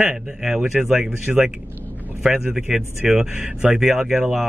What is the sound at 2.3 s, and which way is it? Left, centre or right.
Speech, right.